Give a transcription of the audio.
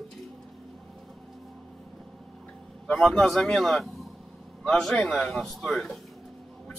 Там одна замена ножей, наверное, стоит.